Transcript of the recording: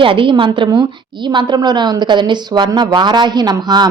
అది మంత్రము ఈ మంత్రంలోనే ఉంది కదండి, స్వర్ణ వారాహి నమః.